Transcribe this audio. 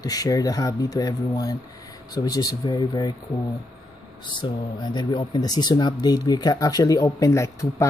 To share the hobby to everyone, so which is very, very cool. So, and then we open the season update. We can actually open like two packs.